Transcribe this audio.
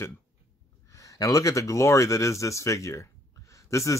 And look at the glory that is this figure. This is